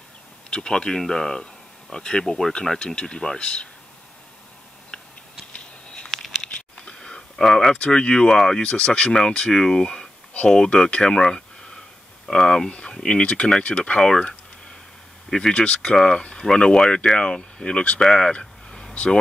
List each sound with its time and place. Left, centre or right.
0.5 s speech: centre
2.8 s speech: centre
6.0 s a sound: centre
6.4 s a sound: centre
7.8 s speech: left
10.9 s a sound: centre
12.3 s speech: centre
15.5 s speech: left
17.9 s vehicle: centre